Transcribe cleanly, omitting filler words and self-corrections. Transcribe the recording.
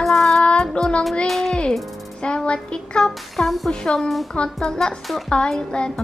รักดูน้องสิสวัสดีครับท่านผู้ชมขอต้อนรับสู่ไอแลนด์.